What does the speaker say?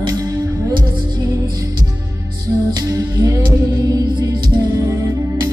Questions, so she gazes at.